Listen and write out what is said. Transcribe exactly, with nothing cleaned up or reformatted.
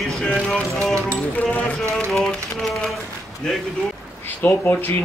Više na zoru straža noćna, nek Što počini.